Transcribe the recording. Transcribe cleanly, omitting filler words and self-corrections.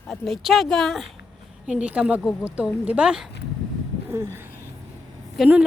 At may tiyaga, hindi ka magugutom, di ba? Ganun.